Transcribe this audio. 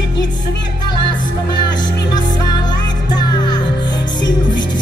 Světa, lásko, máš i na svá léta. Sílu vždy.